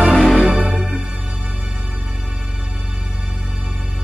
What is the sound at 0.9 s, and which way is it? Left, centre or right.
Music, right.